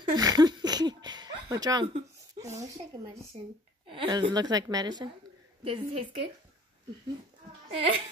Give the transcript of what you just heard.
What's wrong? It looks like medicine. It looks like medicine? Does it taste good? Mm-hmm.